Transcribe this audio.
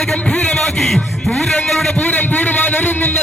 ഗംഭീരമാക്കി പൂരങ്ങളുടെ പൂരം കൂടുവാൻ ഒരുങ്ങുന്ന.